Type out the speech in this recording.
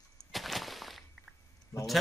Protect.